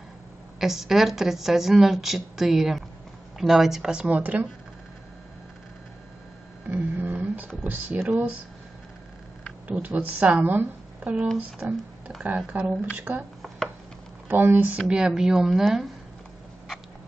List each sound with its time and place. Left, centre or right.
0.6 s speech: centre
4.1 s a woman's voice: right
6.7 s a sound: right
7.6 s speech: right
9.7 s a woman's voice: right
12.2 s a woman's voice: right
12.9 s speech: right
14.3 s speech: right
14.9 s speech: centre